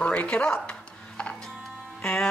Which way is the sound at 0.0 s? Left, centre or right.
Left.